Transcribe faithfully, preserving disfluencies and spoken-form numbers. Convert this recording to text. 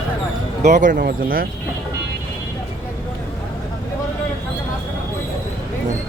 দোয়া করেন আমার জন্য, হ্যাঁ।